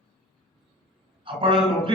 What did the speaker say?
आपण आज रोटरी.